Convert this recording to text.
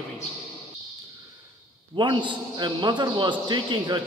Once a mother was taking her